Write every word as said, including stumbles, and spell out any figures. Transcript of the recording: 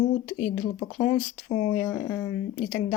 ідолопоклонство і так далі.